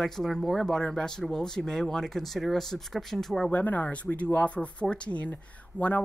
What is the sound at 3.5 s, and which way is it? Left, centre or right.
Speech, left.